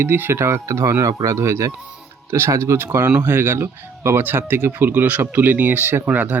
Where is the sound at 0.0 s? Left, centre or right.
Right.